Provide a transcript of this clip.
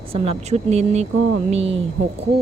สำหรับชุดเน้นนี่ก็มี 6 คู่